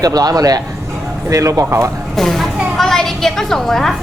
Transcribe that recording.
กือบ100หมดเลยอะในรถบอกเขาอะ อะไรในเกียร์ก็250